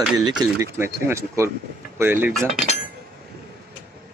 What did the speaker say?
Deylik, keling, bekitmay turing, mana shuni ko'rib qo'yaylik biz ham.